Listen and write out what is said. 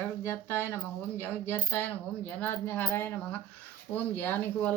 జగజ్జత్తాయ నమః. ఓం జగజ్జత్తాయ నమః. ఓం జనార్దనహరాయ నమః. ఓం జానకి.